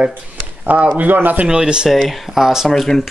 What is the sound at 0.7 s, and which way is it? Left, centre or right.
Speech, right.